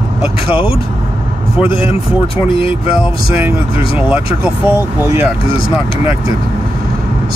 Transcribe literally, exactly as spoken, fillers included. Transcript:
A code for the N four twenty-eight valve saying that there's an electrical fault. Well, yeah, 'cause it's not connected.